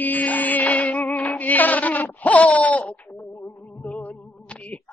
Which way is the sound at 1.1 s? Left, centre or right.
Left.